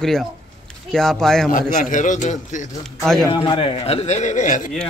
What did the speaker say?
शुक्रिया कि आप आए हमारे साथ। ठहरो। आ जाओ। हमारे अरे नहीं नहीं नहीं। ये।